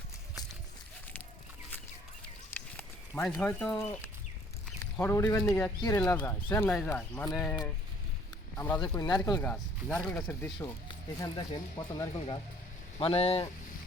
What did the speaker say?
মানুষ হয়তো ফটো উঠিবার নিয়ে কেরালা যায়, চেন্নাই যায়, মানে আমরা যে কই নারকেল গাছ, নারকেল গাছের দৃশ্য এখানে দেখেন কত নারকেল গাছ, মানে।